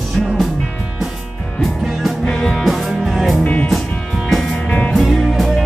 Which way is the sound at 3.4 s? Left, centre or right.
Left.